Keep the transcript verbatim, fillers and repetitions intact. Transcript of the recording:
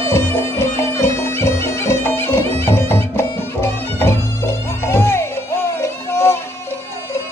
(no speech)